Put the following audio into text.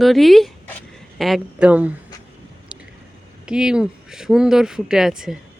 সুন্দরী একদম, কি সুন্দর ফুটে আছে।